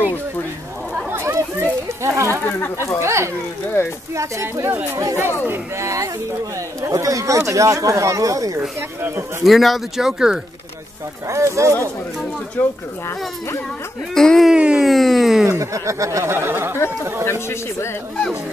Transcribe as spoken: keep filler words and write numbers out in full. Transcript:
Was pretty. The day. Okay, you guys, yeah, come on out of here. You're now the Joker. Oh, that's what it is, the Joker. Yeah. Mm. I'm sure she would.